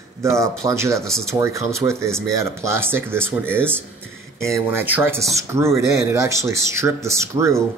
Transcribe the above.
The plunger that the Citori comes with is made out of plastic. This one is. And when I tried to screw it in, it actually stripped the screw.